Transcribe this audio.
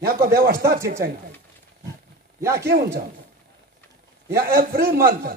यहाँको व्यवस्था ठिक छैन। यहाँ के हुन्छ? यहाँ एभ्री मन्थ।